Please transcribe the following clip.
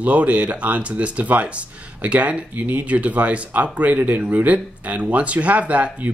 Loaded onto this device. Again, you need your device upgraded and rooted, and once you have that, you